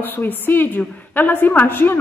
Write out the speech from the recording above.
Suicídio, elas imaginam.